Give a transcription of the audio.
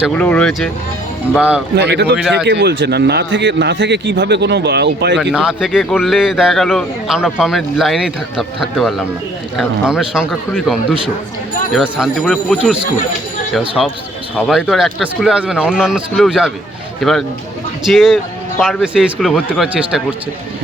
বাচ্চাগুলোও রয়েছে বা অনেক না, এটা তো থেকে মহিলা আছে। বলছে না, না থেকে কিভাবে কোনো উপায় কিছু? এবার না থেকে করলে দেখা গেল আমরা ফর্মের লাইনেই থাকতে পারলাম না, কারণ ফর্মের সংখ্যা খুবই কম, 200। এবার শান্তিপুরে প্রচুর স্কুল, এবার সবাই তো আর একটা স্কুলে আসবে না, অন্য অন্য স্কুলেও যাবে। এবার যে পারবে সেই স্কুলে ভর্তি করার চেষ্টা করছে।